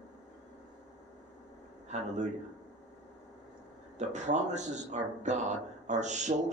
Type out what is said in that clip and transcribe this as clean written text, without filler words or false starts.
Hallelujah. The promises of God are so